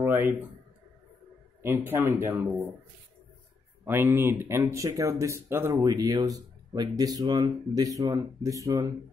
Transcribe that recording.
Subscribe and comment down below. I need, and check out this other videos like this one, this one, this one.